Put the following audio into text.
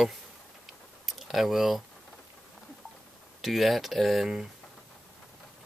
I will do that and.